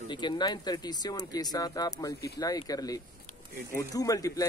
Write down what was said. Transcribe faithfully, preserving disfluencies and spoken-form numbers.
लेकिन nine thirty seven के साथ आप मल्टीप्लाई कर ले, वो टू मल्टीप्लाई।